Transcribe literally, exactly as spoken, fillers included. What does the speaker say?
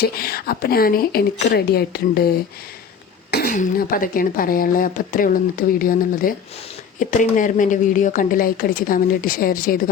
അപ്പം ഞാൻ എനിക്ക് റെഡി ആയിട്ടുണ്ട്. അപ്പോൾ അതൊക്കെയാണ് പറയാനുള്ളത്. അപ്പോൾ ഇത്രയേ ഉള്ളൂ ഇന്നത്തെ വീഡിയോ എന്നുള്ളത്. ഇത്രയും നേരം എന്റെ വീഡിയോ കണ്ട് ലൈക്ക് അടിച്ച് കമന്റ് ഇട്ട് ഷെയർ ചെയ്ത്.